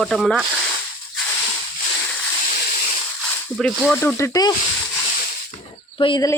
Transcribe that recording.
போட்டோம்னா இப்படி போட்டு விட்டுட்டு இப்போ இதில்.